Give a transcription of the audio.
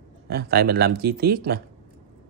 Tại mình làm chi tiết mà.